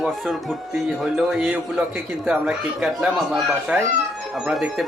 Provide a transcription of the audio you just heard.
বছর পূর্তি হইলো, এই উপলক্ষে কিন্তু আমরা কেক কাটলাম আমার বাসায়। আপনারা দেখতে।